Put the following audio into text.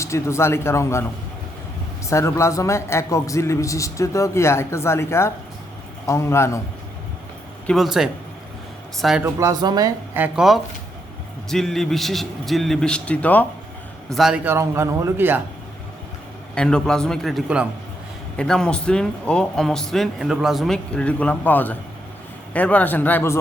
বেষ্টিত জালিকার অঙ্গাণু। সাইটোপ্লাজমে একক ঝিল্লি বিশিষ্ট কিয়া একটা জালিকার অঙ্গাণু। কি বলছে? সাইটোপ্লাজমে একক ঝিল্লি বেষ্টিত জালিকার অঙ্গাণু হলো কিয়া? Endoplasmic reticulum. এটা মসৃণ ও অমসৃণ এন্ডোপ্লাজমিক রেটিকুলাম পাওয়া যায়। এরপর আসেন রাইবোজোম।